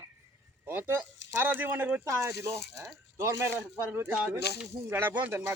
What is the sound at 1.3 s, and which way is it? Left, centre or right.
Speech, right.